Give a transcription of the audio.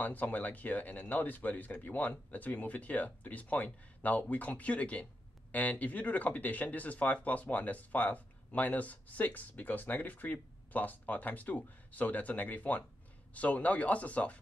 Somewhere like here, and then now this value is going to be 1. Let's say we move it here to this point. Now we compute again. And if you do the computation, this is 5 plus 1, that's 5, minus 6, because negative 3 plus times 2, so that's a negative 1. So now you ask yourself,